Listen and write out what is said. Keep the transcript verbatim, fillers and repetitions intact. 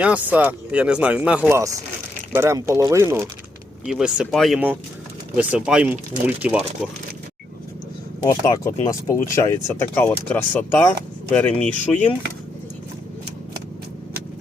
М'яса, я не знаю, на глаз. Беремо половину і висипаємо, висипаємо в мультиварку. Отак от у нас виходить така от красота. Перемішуємо.